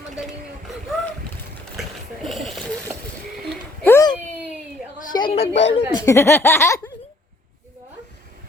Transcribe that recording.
Madali nyo. Hey! Ako lang Siyang nagbalot. Diba?